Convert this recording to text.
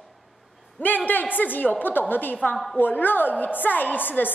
面对自己有不懂的地方，我乐于再一次的。